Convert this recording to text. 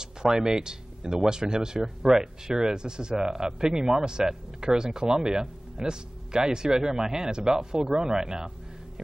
Primate in the Western Hemisphere? Right, sure is. This is a pygmy marmoset. It occurs in Colombia, and this guy you see right here in my hand is about full grown right now.